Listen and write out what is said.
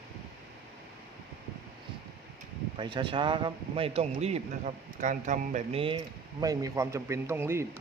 ไปช้าๆครับไม่ต้องรีบนะครับการทำแบบนี้ไม่มีความจำเป็นต้องรีบ